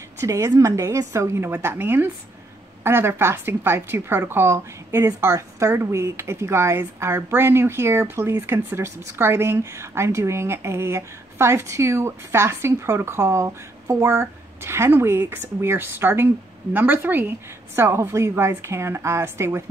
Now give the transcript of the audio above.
Today is Monday, so you know what that means. Another fasting 5-2 protocol. It is our third week. If you guys are brand new here, please consider subscribing. I'm doing a 5-2 fasting protocol for 10 weeks. We are starting number 3, so hopefully you guys can stay with